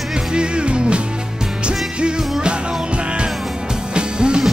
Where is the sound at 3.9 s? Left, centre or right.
Right.